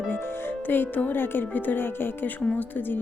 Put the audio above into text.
তো এই তো র্যাকের ভিতরে একে একে সমস্ত জিনিস।